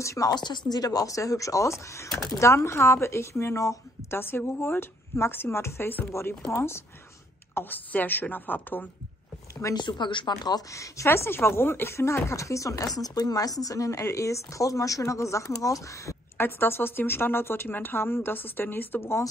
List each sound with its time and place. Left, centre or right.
0.0 s speech: left
0.7 s a woman's voice: left
7.5 s a woman's voice: left
9.6 s speech: left
11.1 s speech: left
16.3 s a woman's voice: left